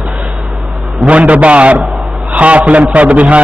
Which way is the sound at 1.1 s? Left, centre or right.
Right.